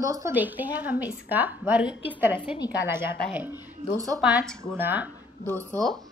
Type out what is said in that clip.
दोस्तों देखते हैं हम इसका वर्ग किस तरह से निकाला जाता है। 205 गुणा 200।